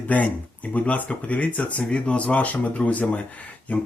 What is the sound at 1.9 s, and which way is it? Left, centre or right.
Speech, left.